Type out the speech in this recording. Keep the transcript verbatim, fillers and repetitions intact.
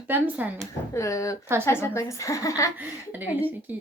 Ben mi sen mi? Taş, Ee, taş kağıt makas. Hadi bir, iki,